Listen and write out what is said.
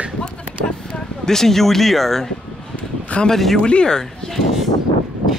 Dit is een juwelier. We gaan bij de juwelier. Yes.